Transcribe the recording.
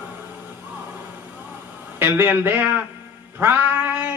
And then their pride.